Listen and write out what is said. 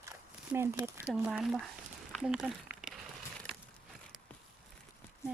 แม่นเห็ดเผิ้งหวานบ่ เบิ่งก่อน